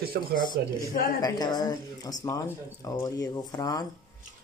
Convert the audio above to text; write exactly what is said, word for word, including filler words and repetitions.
System खराब कर दिया। बैठा हुआ है उस्मान और ये गुफरान।